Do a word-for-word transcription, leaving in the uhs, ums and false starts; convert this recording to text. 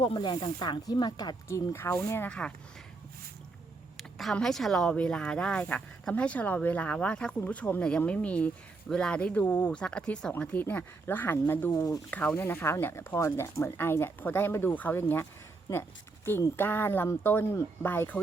วกแมลงต่างๆ ที่มากัดกินเขาเนี่ยนะคะ ทำให้ชะลอเวลาได้ค่ะทำให้ชะลอเวลาว่าถ้าคุณผู้ชมเนี่ยยังไม่มีเวลาได้ดูสักอาทิตย์สองอาทิตย์เนี่ยแล้วหันมาดูเขาเนี่ยนะคะเนี่ยพอเนี่ยเหมือนไอเนี่ยพอได้มาดูเขาอย่างเงี้ยเนี่ยกิ่งก้านลำต้นใบเขา